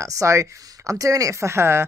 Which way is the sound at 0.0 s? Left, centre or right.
Right.